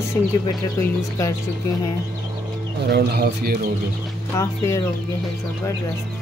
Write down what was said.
इस इंक्यूबेटर को यूज़ कर चुके हैं? Around half year हो गए। हाफ ईयर हो गया है, ज़बरदस्त।